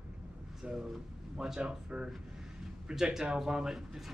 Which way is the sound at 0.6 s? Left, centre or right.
Centre.